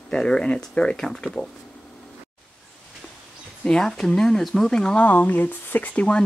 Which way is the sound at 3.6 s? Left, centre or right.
Centre.